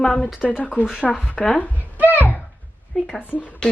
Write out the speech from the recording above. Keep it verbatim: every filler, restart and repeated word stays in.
Mamy tutaj taką szafkę. Hej, Cassie.